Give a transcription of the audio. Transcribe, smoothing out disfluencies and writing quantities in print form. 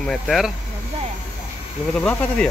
Kilometer berapa tadi ya?